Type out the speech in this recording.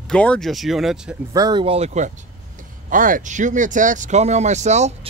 Gorgeous unit and very well equipped. All right, shoot me a text, call me on my cell,